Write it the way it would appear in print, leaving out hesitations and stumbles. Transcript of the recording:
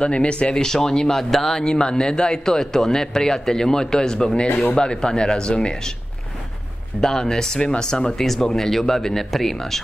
Oni misle, više on njima da, njima ne da i to je to. Ne, prijatelju moj, to je zbog neljubavi, pa ne razumiješ. Dano je svima, samo ti zbog neljubavi ne primaš.